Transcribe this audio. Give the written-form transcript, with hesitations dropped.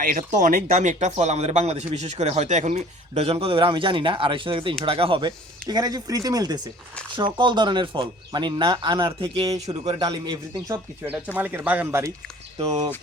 এটা তো অনেক দামি একটা ফল আমাদের বাংলাদেশে, বিশেষ করে হয়তো এখন ডজন কত করে আমি জানি না, 250 থেকে 300 টাকা হবে। এখানে যে ফ্রিতে মিলতেছে সকল ধরনের ফল, মানে না আনার থেকে শুরু করে ডালিম, এভরিথিং সব কিছু। এটা হচ্ছে মালিকের বাগান বাড়ি। তো।